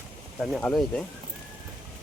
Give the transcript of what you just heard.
तर मी आलो इथे.